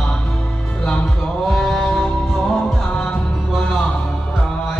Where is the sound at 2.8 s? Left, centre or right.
Left.